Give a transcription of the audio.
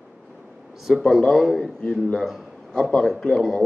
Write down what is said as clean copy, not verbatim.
Cependant, il apparaît clairement.